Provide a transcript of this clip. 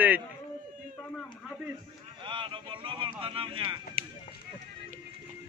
Harus ditanam habis. Dobol-dobol tanamnya.